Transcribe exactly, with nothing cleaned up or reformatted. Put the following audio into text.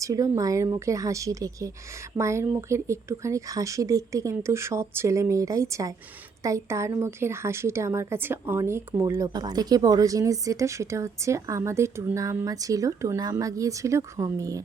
ছিল মায়ের মুখের হাসি দেখে। মায়ের মুখের একটুখানি হাসি দেখতে কিন্তু সব ছেলে মেয়েরাই চায়, তাই তার মুখের হাসিটা আমার কাছে অনেক মূল্যবান। থেকে বড় জিনিস যেটা, সেটা হচ্ছে আমাদের টুনা আম্মা ছিল, টুনা আম্মা গিয়েছিল ঘুমিয়ে।